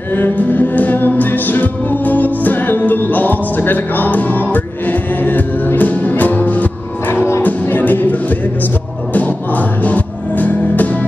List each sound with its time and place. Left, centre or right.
0.1 s music: left